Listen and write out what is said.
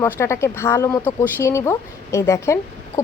মশলাটাকে ভালো মতো কষিয়ে নিব। এই দেখেন, খুব